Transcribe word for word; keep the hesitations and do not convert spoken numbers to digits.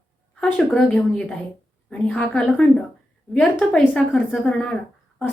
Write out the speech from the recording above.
हा शुक्र घेऊन येत आहे आणि हा कालखंड व्यर्थ पैसा खर्च करणारा.